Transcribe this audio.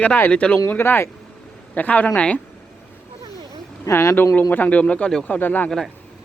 ก็ได้หรือจะลงนู้นก็ได้ จะเข้าทางไหน งั้นลงมาทางเดิมแล้วก็เดี๋ยวเข้าด้านล่างก็ได้